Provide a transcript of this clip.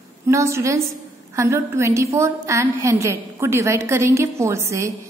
Now students, हम लोग 24 and 100 को डिवाइड करेंगे 4 से।